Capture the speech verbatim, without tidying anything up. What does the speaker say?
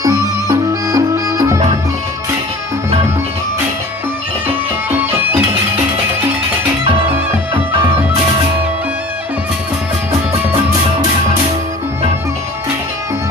(no speech)